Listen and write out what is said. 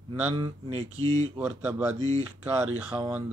نن نیکي ورته بدي ښکاري خاونده.